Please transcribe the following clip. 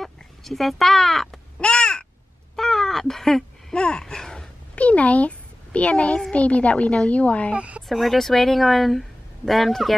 She says, stop. Stop. Be nice. Be a nice baby that we know you are. So we're just waiting on them to get